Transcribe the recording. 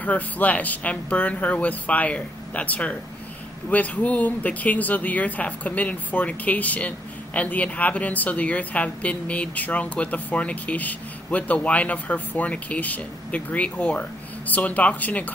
Her flesh and burn her with fire. That's her. With whom the kings of the earth have committed fornication, and the inhabitants of the earth have been made drunk with the fornication, with the wine of her fornication, the great whore. So in Doctrine and